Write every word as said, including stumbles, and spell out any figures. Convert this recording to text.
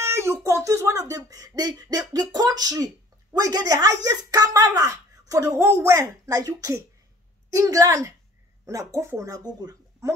You confuse one of the the the, the country wey get the highest camera for the whole world, na U K, England. Una go for una Google.